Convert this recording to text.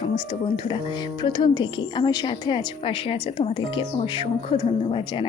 সমস্ত বন্ধুরা প্রথম থেকেই আমার সাথে আজ পাশে আছে, তোমাদেরকে অসংখ্য ধন্যবাদ জানাই।